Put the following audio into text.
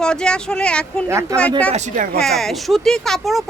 গজে আসলে এখন কিন্তু একটা হ্যাঁ সুতি কাপড়ও।